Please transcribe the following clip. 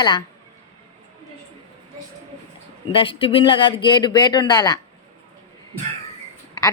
అలా డస్ట్బిన్లో కాదు, గేటు బయట ఉండాలా.